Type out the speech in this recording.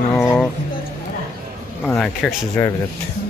Mana kekse joy bo'libdi.